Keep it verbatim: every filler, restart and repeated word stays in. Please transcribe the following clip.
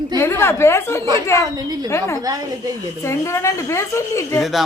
மெதுவா பேர் சொல்லிட்டேன். செந்திரன் பேர் சொல்லிட்டேன். இதுதான்.